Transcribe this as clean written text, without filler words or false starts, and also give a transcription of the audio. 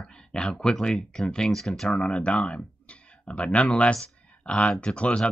and how quickly things can turn on a dime. But nonetheless, to close out